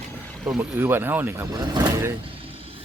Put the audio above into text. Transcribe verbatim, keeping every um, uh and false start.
ต้นบักอือบ้านเฮานี่ครับกำลังใหญ่เลย